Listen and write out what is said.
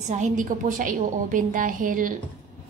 Hindi ko po siya i-oven dahil